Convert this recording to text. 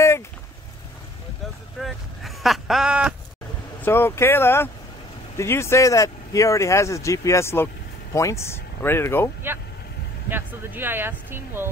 It does the trick. So, Kayla, did you say that he already has his GPS points ready to go? Yep. Yeah, so the GIS team will